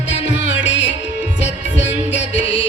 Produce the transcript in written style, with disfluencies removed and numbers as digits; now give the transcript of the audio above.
ನಾಡಿ ಸತ್ಸಂಗದಲ್ಲಿ.